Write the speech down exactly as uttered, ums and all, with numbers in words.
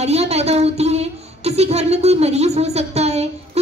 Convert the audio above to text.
पैदा होती हैं, किसी घर में कोई मरीज हो सकता है।